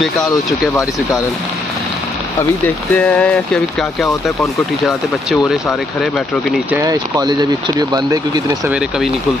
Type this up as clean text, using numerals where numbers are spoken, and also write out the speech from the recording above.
बेकार हो चुके हैं बारिश के कारण। अभी देखते हैं कि अभी क्या क्या होता है, कौन कौन टीचर आते हैं। बच्चे हो रहे सारे खड़े मेट्रो के नीचे हैं। इस कॉलेज अभी एक्चुअली बंद है क्योंकि इतने सवेरे कभी नहीं खुलता।